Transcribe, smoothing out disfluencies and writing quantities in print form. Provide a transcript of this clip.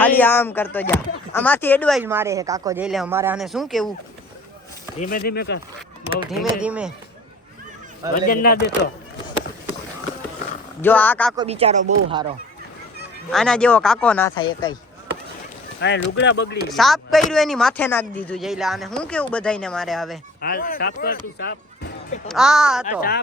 ખાલી આમ કરતો જા. આમાંથી એડવાઇસ મારે છે કાકો, જઈ લે. અમારે આને શું કેવું? ધીમે ધીમે કર, બહુ. ધીમે ધીમે. વજન ના દેતો. જો આ કાકો બિચારો બહુ સારો, આના જેવો કાકો ના થાય કઈ. હા, લુગડા બગડી ગયા. સાફ કર્યું, એની માથે નાખી દીધું. જઈ લે, આને શું કેવું બધાયને મારે હવે? હાલ સાફ કર તું, સાફ. આ હતો. સાફ.